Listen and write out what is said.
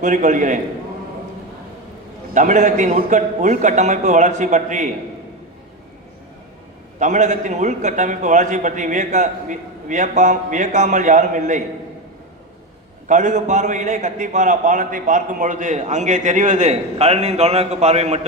கூறிக்கொள்கிறேன். தமிழகத்தின் உள்கட்டமைப்பு வளர்ச்சி பற்றி வியக்காமல் யாரும் இல்லை. கழுகு பார்வையிலே கத்திப்பாரா பாலத்தை பார்க்கும் பொழுது அங்கே தெரிவது கடலின் தொலைநோக்கு பார்வை மட்டும்.